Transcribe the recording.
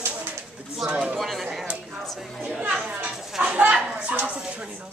It's 1.5. So it looks like a tornado.